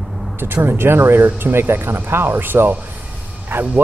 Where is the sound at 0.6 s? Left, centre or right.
Right.